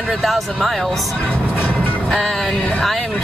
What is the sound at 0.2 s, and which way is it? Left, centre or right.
Speech, centre.